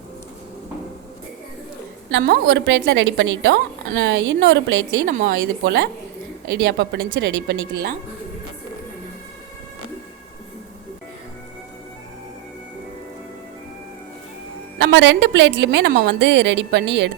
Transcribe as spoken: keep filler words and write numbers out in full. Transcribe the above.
நம்ம ஒரு பிளேட்டில் ரெடி பண்ணிட்டோம். இன்னொரு பிளேட்லேயும் நம்ம இது போல் இடியாப்பம் பிடிச்சி ரெடி பண்ணிக்கலாம். நம்ம ரெண்டு பிளேட்லையுமே நம்ம வந்து ரெடி பண்ணி எடுத்து.